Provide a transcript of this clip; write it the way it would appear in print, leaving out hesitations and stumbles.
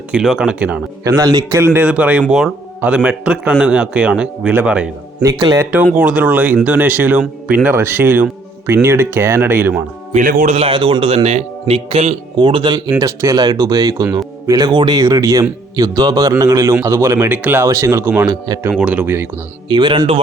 Kilo കണക്കിനാണ്. എന്നാൽ നിക്കലിൻ്റേത് പറയുമ്പോൾ അത് മെട്രിക് ടണ്ണിനൊക്കെയാണ് വില പറയുക. നിക്കൽ ഏറ്റവും കൂടുതലുള്ളത് ഇന്തോനേഷ്യയിലും പിന്നെ റഷ്യയിലും പിന്നീട് കാനഡയിലുമാണ്. വില കൂടുതലായതുകൊണ്ട് തന്നെ നിക്കൽ കൂടുതൽ ഇൻഡസ്ട്രിയലായിട്ട് ഉപയോഗിക്കുന്നു. വില കൂടിയ ഇറിഡിയം യുദ്ധോപകരണങ്ങളിലും അതുപോലെ മെഡിക്കൽ ആവശ്യങ്ങൾക്കുമാണ് ഏറ്റവും കൂടുതൽ ഉപയോഗിക്കുന്നത്. ഇവ രണ്ടും.